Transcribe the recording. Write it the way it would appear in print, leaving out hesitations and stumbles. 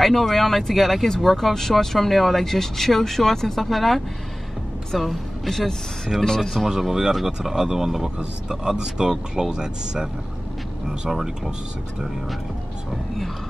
I know Rayon like to get like his workout shorts from there, or like just chill shorts and stuff like that. So it's just, even though it's too much, but we gotta go to the other one though, because the other store closed at 7. And it's already close to 6:30 already. So yeah.